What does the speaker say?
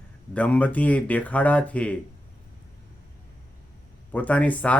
દંભથી, દેખાડાથી પોતાની.